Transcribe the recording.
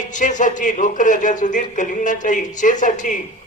इच्छेसाठी, लोकराजा Sudhir कलिंगणाच्या इच्छेसाठी.